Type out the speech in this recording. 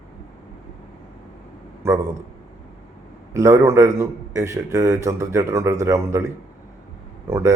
നടന്നത്. എല്ലാവരും ഉണ്ടായിരുന്നു. ചന്ദ്രൻ ചേട്ടനുണ്ടായിരുന്നു, രാമന്തളി, നമ്മുടെ.